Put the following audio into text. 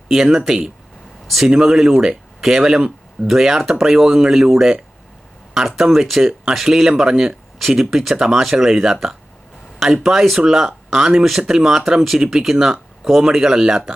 എന്നത്തെയും സിനിമകളിലൂടെ കേവലം ദ്വയാർത്ഥ പ്രയോഗങ്ങളിലൂടെ അർത്ഥം വെച്ച് അശ്ലീലം പറഞ്ഞ് ചിരിപ്പിച്ച തമാശകൾ എഴുതാത്ത, അല്പായുസുള്ള ആ നിമിഷത്തിൽ മാത്രം ചിരിപ്പിക്കുന്ന കോമഡികളല്ലാത്ത.